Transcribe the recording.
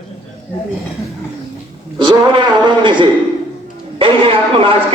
জোহরের আজান দিছে। এই যে এখন আজকে।